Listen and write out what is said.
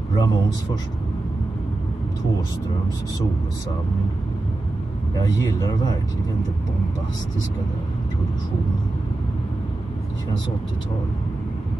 Ramones första. Thåströms solosamling. Jag gillar verkligen det bombastiska där, produktionen. Det känns 80-tal.